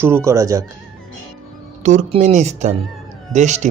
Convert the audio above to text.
শুরু করা যাক। তুর্কমেনিস্তান দেশটি।